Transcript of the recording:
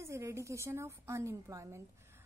Eradication of unemployment.